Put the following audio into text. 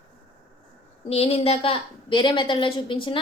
నేను ఇందాక వేరే మెథడ్లో చూపించిన.